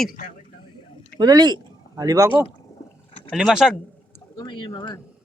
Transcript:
Madali. Alibago. Alimasag.